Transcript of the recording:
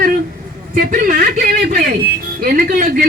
చెప్పిన మాటలు ఏమైపోయాయి? ఎన్నికల్లో?